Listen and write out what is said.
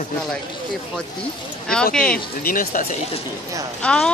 Now like 8:40. 8:40. Okay. The dinner starts at 8:30. Yeah. Oh.